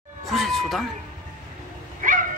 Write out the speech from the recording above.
Hoe zit het zo dan?